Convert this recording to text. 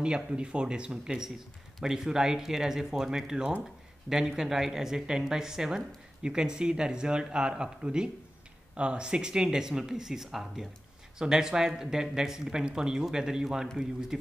Up to the 4 decimal places. But if you write here as a format long, then you can write as a 10 by 7. You can see the result are up to the 16 decimal places are there. So that's why that's depending upon you whether you want to use the